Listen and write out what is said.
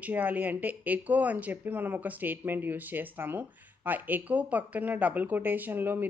చేయాలి అంటే ఎకో అని చెప్పి మనం ఒక స్టేట్మెంట్ యూజ్ చేస్తాము. ఆ ఎకో పక్కన డబుల్ కొటేషన్లో మీరు